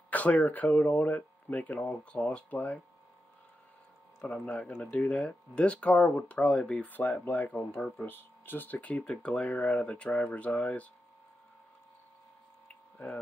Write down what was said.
clear coat on it, make it all gloss black. But I'm not going to do that. This car would probably be flat black on purpose, just to keep the glare out of the driver's eyes.